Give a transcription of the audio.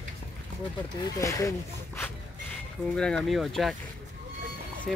Un buen partidito de tenis con un gran amigo Jack.